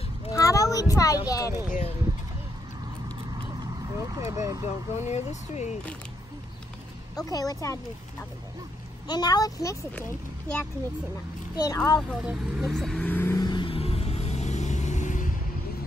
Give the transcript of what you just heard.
How about we try again? Okay, babe, don't go near the street. Okay, let's add this other one. And now let's mix it, Jane. You have to mix it now. Then I'll hold it. Mix it.